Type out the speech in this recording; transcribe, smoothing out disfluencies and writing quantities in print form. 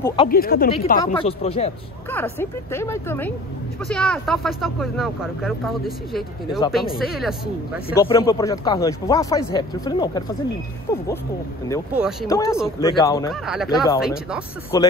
Alguém fica dando pitaco nos seus projetos? Cara, sempre tem, mas também, tipo assim, ah, tal, faz tal coisa. Não, cara, eu quero o carro desse jeito, entendeu? Exatamente. Eu pensei ele assim, vai ser assim. Igual, por exemplo, o projeto Carranjo. Tipo, ah, faz Raptor. Eu falei, não, eu quero fazer Link. O povo gostou, entendeu? Pô, achei muito louco. Então é assim, legal, né? Caralho, aquela frente, legal, né? Nossa. Ficou